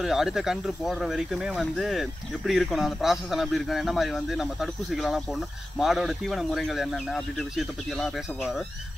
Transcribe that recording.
அடுத்த கன்று போடுற வரைக்குமே வந்து எப்படி இருக்கணும், அந்த ப்ராசஸ் எல்லாம் எப்படி இருக்கணும், என்ன மாதிரி வந்து நம்ம தடுப்பூசிகளெல்லாம் போடணும், மாடோட தீவன முறைகள் என்னென்ன அப்படின்ற விஷயத்தை பற்றி எல்லாம் பேச போகிறாரு.